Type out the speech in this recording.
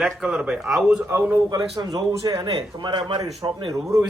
Black colour ભાઈ, આવું જ અવનવું કલેક્શન જોવું છે અને તમારે અમારી શોપની રૂબરૂ.